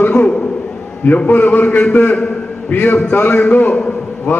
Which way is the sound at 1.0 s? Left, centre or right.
Left.